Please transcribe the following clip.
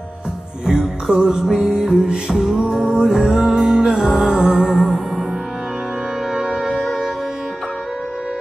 You caused me to shoot him down.